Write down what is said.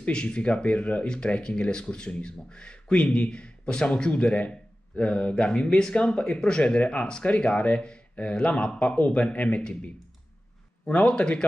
Specifica per il trekking e l'escursionismo. Quindi possiamo chiudere Garmin Basecamp e procedere a scaricare la mappa OpenMTB. Una volta cliccato